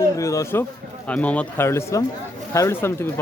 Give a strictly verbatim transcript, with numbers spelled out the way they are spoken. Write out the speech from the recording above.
প্রিয় দর্শক, আমি মোহাম্মদ খায়রুল ইসলাম, খায়রুল ইসলাম টিভি।